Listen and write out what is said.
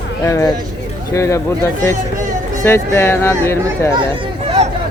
Evet. Şöyle burada seç, seç beğen al 20 TL.